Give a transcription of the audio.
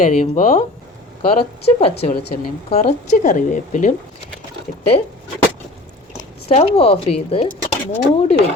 കഴിയുമ്പോൾ കുറച്ച് പച്ച വെളിച്ചെണ്ണയും കുറച്ച് കറിവേപ്പിലും ഇട്ട് സ്റ്റവ് ഓഫ് ചെയ്ത് മൂടി.